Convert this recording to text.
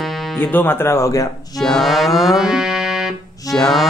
ये दो मात्रा हो गया। श्याम श्याम।